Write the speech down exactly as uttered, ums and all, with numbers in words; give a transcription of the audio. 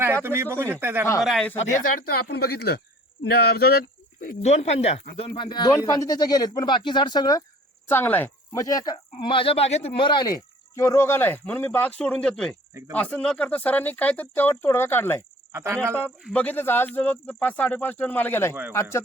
आहे, तुम्ही बघू शकता झाड हा. बरं आहे सध्या. आता हे झाड तर आपण बघितलं न- जवळ दोन फांद्या दोन फांद्या दोन फांदे त्याच्या गेलेत, पण बाकी झाड सगळं चांगलं आहे. म्हणजे एका- माझ्या बागेत मर आले किंवा रोग आलाय म्हणून मी बाग सोडून देतोय एकदम असं न करता सरांनी काय तर त्यावर तोडगा काढलाय. आणि आता आम्हाला आता बघितलं, आज जवळ पाच साडेपाच टन माल गेलाय होय, होय. आजच्या.